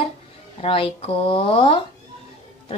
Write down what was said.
Royco.